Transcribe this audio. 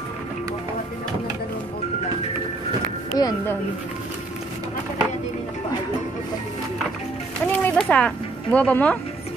Kukuha din ako ng dalawang bote lang. Yun, doon. Baka kaya din nila paayos o pahindi. Ano yung may basa? Buwa ba mo?